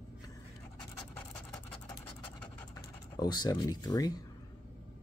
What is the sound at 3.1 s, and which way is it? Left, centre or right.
Speech, centre.